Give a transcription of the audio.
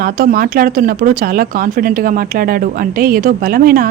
నాతో మాట్లాడుతున్నప్పుడు చాలా కాన్ఫిడెంట్గా మాట్లాడాడు. అంటే ఏదో బలమైన